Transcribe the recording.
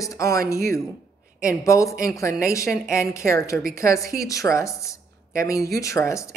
On you in both inclination and character, because he trusts, that means you trust,